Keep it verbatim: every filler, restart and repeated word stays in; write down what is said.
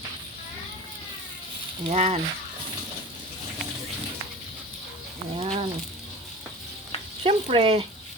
Ayan. Ayan. Siyempre,